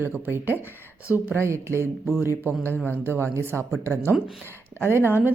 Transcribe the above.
போயிட்டு சூப்பராக இட்லி, பூரி, பொங்கல் வந்து வாங்கி சாப்பிட்ருந்தோம். அதே நான்வெஜ்.